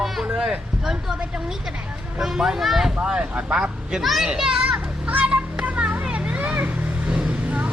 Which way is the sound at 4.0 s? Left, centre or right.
Centre.